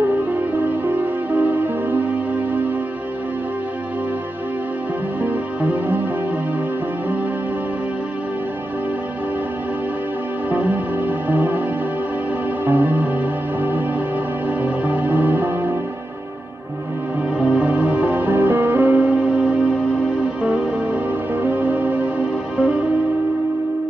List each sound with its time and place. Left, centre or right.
0.8 s music: right
5.2 s music: right
10.5 s music: right
12.6 s music: right
17.4 s music: centre
17.6 s music: right